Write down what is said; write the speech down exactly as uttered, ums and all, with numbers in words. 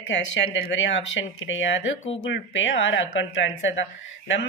Cash on delivery option கிடையாது. Google Pay or account transfer தான். நம்ம.